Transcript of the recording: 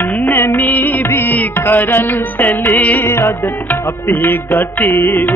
නැමීවි කරල් සැලේ අද අපේ ගතේ.